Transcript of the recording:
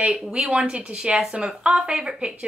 We wanted to share some of our favourite pictures.